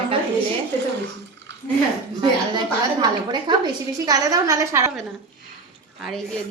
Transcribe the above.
তুলে ভালো করে খাও, বেশি বেশি গালে দাও, নাহলে সারাবে না। আর এই যে।